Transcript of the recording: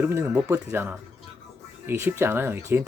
여러분들은 못 버티잖아. 이게 쉽지 않아요. 개인.